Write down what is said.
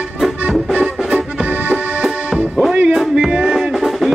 Oigan bien.